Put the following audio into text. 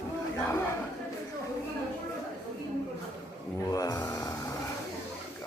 야. 우와.